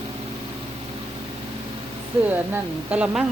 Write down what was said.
เสื้อนั่นกะละมัง